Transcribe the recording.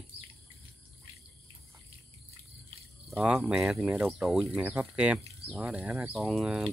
Đó, mẹ thì mẹ đầu trụi, mẹ pháp kem. Đó, đẻ ra con.